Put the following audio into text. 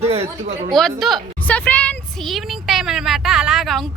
వద్దు. So friends, evening time అనమాట. అలాగ.